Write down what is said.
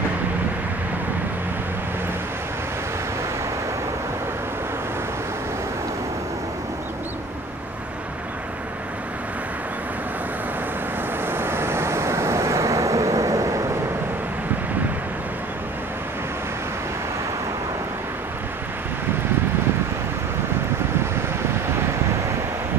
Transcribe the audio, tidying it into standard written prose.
(no speech)